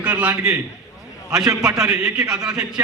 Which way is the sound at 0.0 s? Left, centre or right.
Centre.